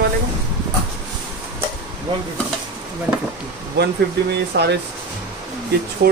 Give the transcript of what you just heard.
वाले का 150 में ये सारे, ये छोड़।